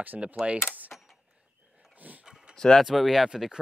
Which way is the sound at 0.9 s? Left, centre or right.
Left.